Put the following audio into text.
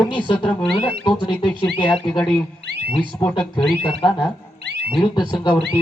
दोन्ही सत्र मिळून तोच नितेश शिर्के या ठिकाणी विस्फोटक खेळी करताना विरुद्ध संघावरती.